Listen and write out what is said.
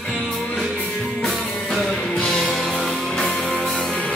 (no speech)